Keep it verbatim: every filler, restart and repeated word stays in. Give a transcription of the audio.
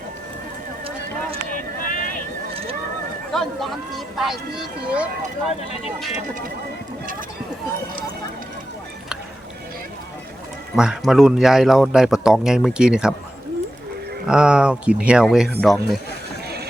ต้นสามสิบไปสี่สิบ มา มารุ่นยายเราได้ปลาตองไงเมื่อกี้นี่ครับ อ้าวกินแห้วเว้ยดองนี่